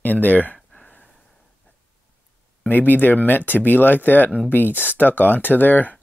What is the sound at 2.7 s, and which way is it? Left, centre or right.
Speech, left.